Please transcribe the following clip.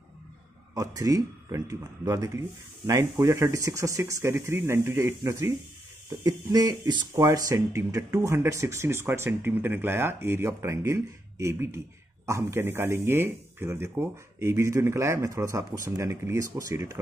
और 3 21। दोबारा देख लीजिए, 9 4 जा 36 और 6 कैरी 3, 9 2 जा 8 3, तो इतने square centimetre 216 square centimetre निकलाया area of triangle ABD। अब हम क्या निकालेंगे, फिगर देखो ABD तो निकला है, मैं थोड़ा सा आपको समझाने के लिए इसको शेडेड कर।